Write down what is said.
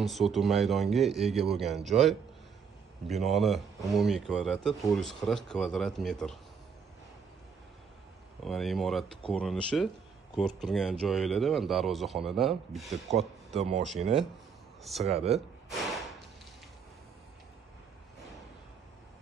Sotuv maydonga ega bo'lgan joy. Binoni umumiy kvadrati 440 kvadrat metr. Mana imoratning ko'rinishi, ko'rib turgan joylarda mana darvozaxonadan bitta katta mashina sig'adi.